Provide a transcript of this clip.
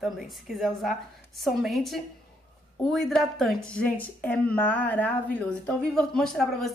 Também, se quiser usar somente o hidratante, gente, é maravilhoso. Então, eu vim mostrar pra vocês.